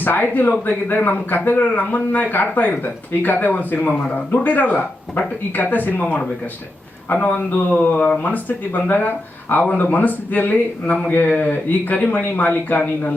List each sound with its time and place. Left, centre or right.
0.0 s a man's voice: left
8.2 s a man's voice: left